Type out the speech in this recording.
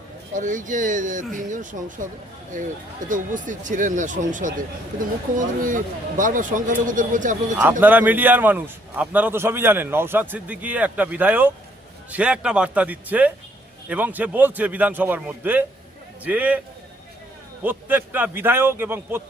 আর এই যে তিনজন সংসদ এতে উপস্থিত ছিলেন না সংসদে, কিন্তু মুখ্যমন্ত্রী বারবার সংখ্যালঘুদের বলছে আপনাদের চিন্তা আপনারা মিডিয়ার মানুষ, আপনারা তো সবই জানেন। নওশাদ সিদ্দিকী একটা বিধায়ক, সে একটা বার্তা দিচ্ছে এবং সে বলছে বিধানসভার মধ্যে যে প্রত্যেকটা বিধায়ক এবং